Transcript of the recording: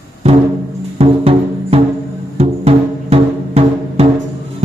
(no speech)